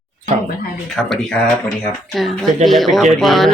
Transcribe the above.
ครับ ครับสวัสดีครับสวัสดีครับ ค่ะ เป็นจังได๋ไปเจอดี โอปอ